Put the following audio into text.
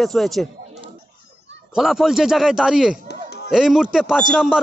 হয়েছে। ফলাফল যে জায়গায় দাঁড়িয়ে এই মুহূর্তে 5 নাম্বার।